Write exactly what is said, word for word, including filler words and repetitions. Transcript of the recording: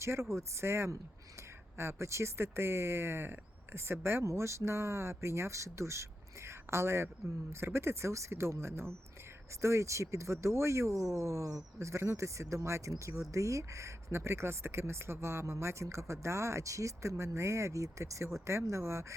Чергу це е, почистити себе можна, прийнявши душ, але зробити це усвідомлено. Стоячи під водою, звернутися до матінки води, наприклад, з такими словами: "Матінка вода, очисти мене від всього темного".